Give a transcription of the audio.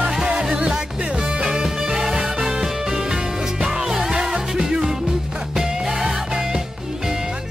Like this. The stone at the tree root.